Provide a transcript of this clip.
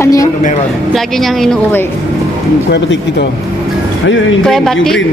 Ano yun? Meron. Lagi niyang inuuwi. Yung Kuweba Tik dito. Ayun, yung green. Yung Kuweba Tik? green.